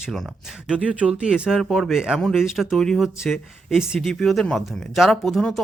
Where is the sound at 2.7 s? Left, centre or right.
Centre.